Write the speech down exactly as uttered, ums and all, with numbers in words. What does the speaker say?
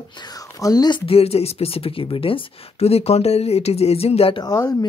Unless there is a specific evidence to the contrary, it is assumed that all.